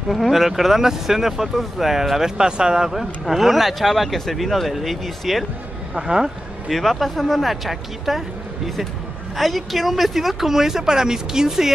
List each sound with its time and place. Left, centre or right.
0.1 s speech: centre
2.3 s speech: right
2.9 s speech: centre
5.9 s speech: centre
6.7 s speech: centre
9.4 s speech: centre